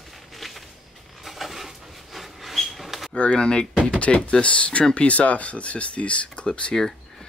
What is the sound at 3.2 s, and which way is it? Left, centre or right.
Speech, left.